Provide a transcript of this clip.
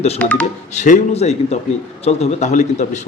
নির্দেশনা দিবে সেই অনুযায়ী কিন্তু আপনি চলতে হবে, তাহলে কিন্তু আপনি।